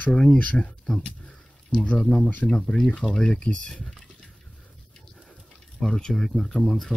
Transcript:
Що раніше там, може, одна машина приїхала, якісь пару чоловік наркоман.